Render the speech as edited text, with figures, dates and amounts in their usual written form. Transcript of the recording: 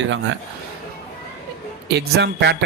இருக்காங்க. Exam pattern.